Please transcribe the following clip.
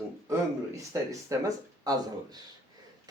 Ömrü ister istemez azalır.